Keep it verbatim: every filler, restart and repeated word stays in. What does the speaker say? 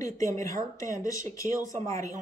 Them. It hurt them. This should kill somebody.